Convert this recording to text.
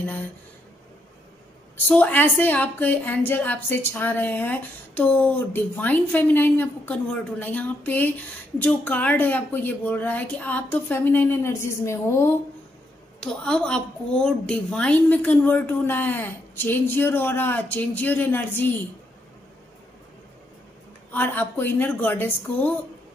है। सो ऐसे आपके एंजल आपसे चाह रहे हैं, तो डिवाइन फेमिनाइन में आपको कन्वर्ट होना। यहाँ पे जो कार्ड है आपको ये बोल रहा है कि आप तो फेमिनाइन एनर्जीज में हो, तो अब आपको डिवाइन में कन्वर्ट होना है। Change your aura, change your energy, और आपको इनर गॉडेस को।